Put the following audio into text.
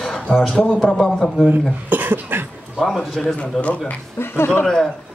А что вы про БАМ там говорили? БАМ — это железная дорога, которая